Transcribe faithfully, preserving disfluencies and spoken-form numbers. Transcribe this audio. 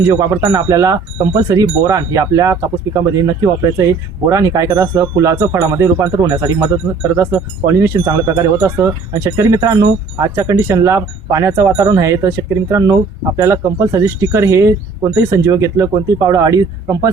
संजीवक वापरताना आपल्याला compulsory boron हे आपल्या कापूस पिकामध्ये नक्की वापरायचं आहे. बोरान हे काय करत असतं? फुलाचं फळामध्ये रूपांतर होण्यासाठी मदत करत असतं. पॉलिनेशन चांगल्या प्रकारे होत असतं. आणि शेतकरी मित्रांनो, आजच्या कंडिशनला पाण्याचं वातावरण आहे, तर शेतकरी मित्रांनो, आपल्याला कंपल्सरी स्टिकर हे कोणतंही संजीवक घेतलं, कोणतीही पावडर आडी कंपल्सरी.